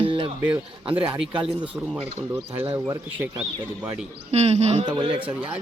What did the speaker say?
ಎಲ್ಲ ಅಂದರೆ ಅರಿಕಾಲಿಂದ ಶುರು ಮಾಡಿಕೊಂಡು ತಲೆ ವರ್ಕ್ ಶೇಕ್ ಆಗ್ತದೆ ಬಾಡಿ. ಹ್ಮ್ ಹ್ಮ್ ಅಂತ ಒಳ್ಳೆ ಎಕ್ಸರ್ಸೈಸ್.